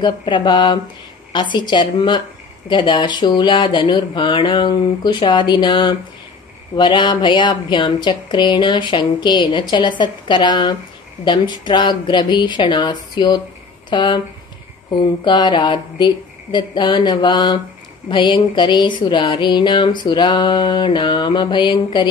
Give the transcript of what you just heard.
प्रभा। असिचर्म गदाशूला धनुर्बाणाङ्कुशादिना। वराभयाभ्यां चक्रेण शङ्केन चलसत्करा। दंष्ट्राग्रभीषणास्योत्थ हुङ्काराद्दिदानवा। भयङ्करे सुरारीणां सुराणामभयङ्करे।